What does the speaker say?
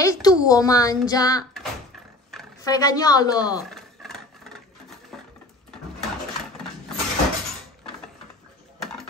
Il tuo mangia. Fregagnolo.